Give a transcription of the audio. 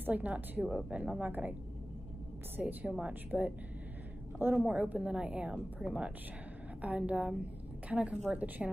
It's like not too open. I'm not gonna say too much, but a little more open than I am, pretty much. And kind of convert the channel.